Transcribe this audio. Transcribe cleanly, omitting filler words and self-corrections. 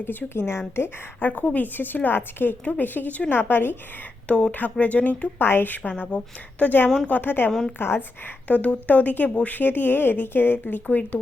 কিছু কিনে আনতে। আর খুব ইচ্ছে ছিল আজকে একটু বেশি কিছু না পারি তো ঠাকুরের জন্য একটু পায়েস বানাবো। তো যেমন কথা তেমন কাজ। তো দুধটা ওদিকে বসিয়ে দিয়ে এদিকে লিকুইড।